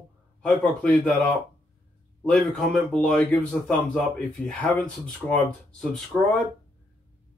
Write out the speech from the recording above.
Hope I cleared that up. Leave a comment below, give us a thumbs up. If you haven't subscribed, subscribe.